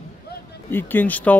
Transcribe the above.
Ikkinchi.